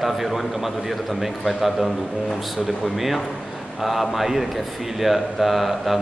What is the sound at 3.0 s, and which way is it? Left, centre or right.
A man's voice, centre.